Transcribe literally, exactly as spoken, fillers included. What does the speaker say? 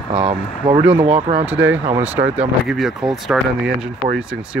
Um, while we're doing the walk around today, I'm gonna start, I'm gonna give you a cold start on the engine for you so you can see